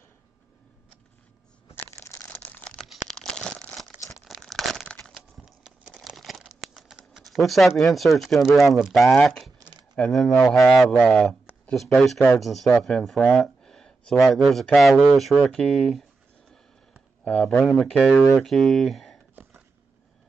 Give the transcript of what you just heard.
Looks like the insert's going to be on the back, and then they'll have just base cards and stuff in front. So, like, there's a Kyle Lewis rookie, Brendan McKay rookie.